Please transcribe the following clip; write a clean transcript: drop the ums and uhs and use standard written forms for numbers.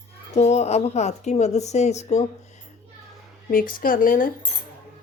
तो अब हाथ की मदद से इसको मिक्स कर लेना।